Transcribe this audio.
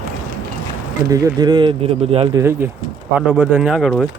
બધી જો ધીરે ધીરે બધી હાલતી થઈ ગઈ. પાડો બધા આગળ હોય.